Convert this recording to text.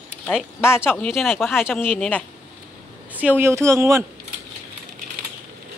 Đấy, ba chậu như thế này có 200.000 đây này. Siêu yêu thương luôn.